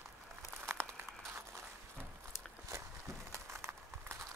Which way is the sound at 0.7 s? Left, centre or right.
Right.